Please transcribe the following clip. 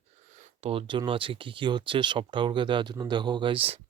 তো ওর জন্য আজকে কী কী হচ্ছে সব ঠাকুরকে দেওয়ার জন্য দেখো গাইস।